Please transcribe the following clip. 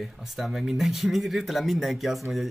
Aztán meg mindenki, hirtelen mindenki azt mondja, hogy.